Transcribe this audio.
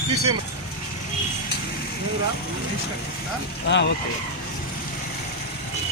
Okay.